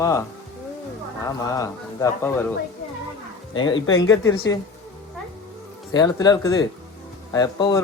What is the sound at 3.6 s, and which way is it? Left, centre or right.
Speech, centre.